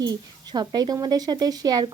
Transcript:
সবটাই তোমাদের সাথে শেয়ার।